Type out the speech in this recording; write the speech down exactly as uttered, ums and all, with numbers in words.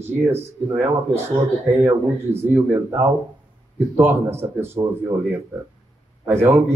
Dias que não é uma pessoa que tem algum desvio mental que torna essa pessoa violenta, mas é um ambiente.